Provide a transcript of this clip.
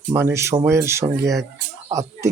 মানে সময়ের সঙ্গে এক আত্মিক।